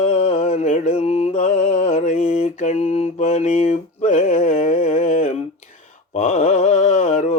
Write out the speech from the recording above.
நெடுந்தாரை கண்பனிப்ப. Borrow.